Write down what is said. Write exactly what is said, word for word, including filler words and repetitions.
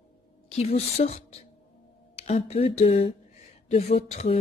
qui vous sorte un peu de, de votre